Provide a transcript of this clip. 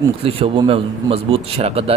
मुख्तलिफ शोबों में मजबूत शराकत।